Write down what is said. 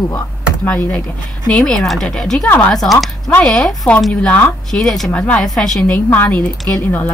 ပေါ့။ကျမရေးလိုက်တယ် name error တက်တယ်။အဓိကပါဆိုတော့ကျမရဲ့ formula ရေးတဲ့အချိန်မှာကျမရဲ့ function name မှားနေခဲ့ရင်တော့